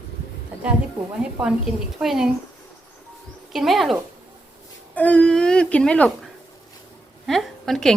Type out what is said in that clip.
ผักหญ้าที่ปลูกไว้ให้ปอนกินอีกถ้วยหนึ่ง กินไหมอะลูก เออกินไหมลูก ฮะคนเก่ง